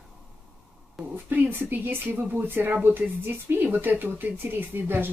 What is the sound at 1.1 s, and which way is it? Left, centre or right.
Speech, right.